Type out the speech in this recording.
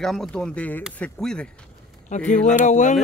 Digamos, donde se cuide. Aquí fuera bueno.